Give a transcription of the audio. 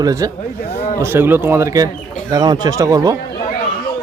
চলেছে, তো সেগুলো তোমাদেরকে দেখানোর চেষ্টা করব।